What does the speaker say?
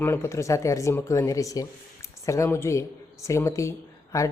પ્રમાણપત્રો સાથે અરજી મોકલવાની રહેશે. સરનામું જોઈએ, શ્રીમતી આર.